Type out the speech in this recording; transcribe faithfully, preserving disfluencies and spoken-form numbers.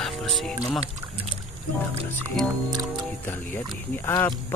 Bersihin, Mamang. Kita bersihin. Kita lihat ini apa.